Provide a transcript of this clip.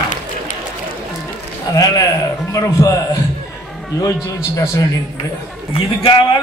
அதனால் ரொம்ப ரொம்ப யோசிச்சு யோசிச்சு பேச வேண்டியிருக்குது. இதுக்காக.